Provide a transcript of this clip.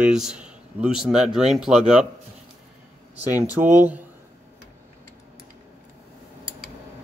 Is loosen that drain plug up. Same tool.